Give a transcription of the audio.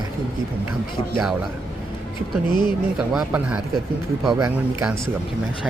ที่เมื่อกี้ผมทำคลิปยาวละ คลิปตัวนี้เนื่องจากว่าปัญหาที่เกิดขึ้นคือ power bank มันมีการเสื่อมใช่ไหมใช้